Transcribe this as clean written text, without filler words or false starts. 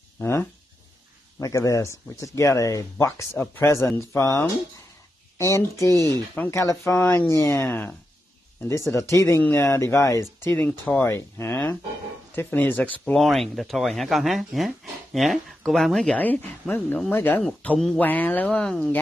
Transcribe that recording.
Huh? Look at this. We just got a box of presents from Auntie from California. And this is a teething device, teething toy. Huh? Tiffany is exploring the toy hả con hả? Yeah. Yeah. Cô ba mới gửi một thùng quà luôn.